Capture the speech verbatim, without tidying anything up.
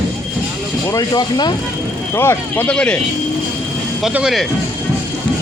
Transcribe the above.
বড়ই টক না? টক কত করে? কত করে?